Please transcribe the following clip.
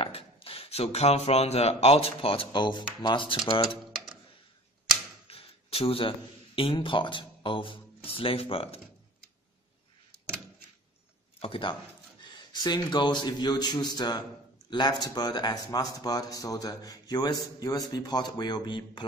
So come from the output of master board to the input of slave board. Okay, done. Same goes if you choose the left board as master board, so the USB port will be